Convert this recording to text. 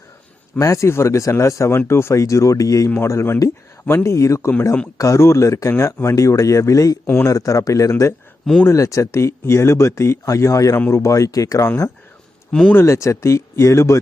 மேசி ஃபர்கசனில் 7250 DI model வண்டி. வண்டி இருக்கும் இடம் கரூரில் இருக்குங்க. வண்டியுடைய விலை ஓனர் தரப்பிலிருந்து 3,75,000 ரூபாய் கேட்குறாங்க. 3 லட்சத்தி எழுபத்தி